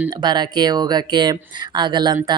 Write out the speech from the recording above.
ಬರೋಕ್ಕೆ ಹೋಗೋಕ್ಕೆ ಆಗಲ್ಲ ಅಂತ.